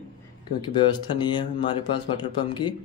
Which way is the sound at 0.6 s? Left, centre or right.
Centre.